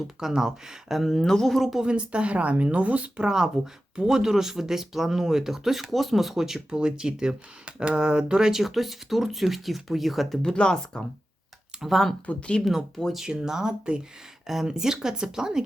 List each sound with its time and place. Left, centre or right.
0.2 s speech: centre
1.0 s speech: centre
1.8 s speech: right
3.2 s speech: centre
6.7 s speech: right
8.6 s speech: centre
10.4 s speech: centre
11.8 s speech: centre
12.2 s speech: left
13.0 s speech: centre
13.4 s speech: centre
14.4 s speech: centre